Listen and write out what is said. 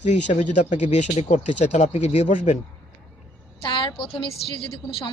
স্ত্রী হিসাবে যদি আপনাকে বিয়ে শাদী করতে চায় তাহলে আপনি কি বিয়ে বসবেন? তার প্রথম স্ত্রী যদি কোনো।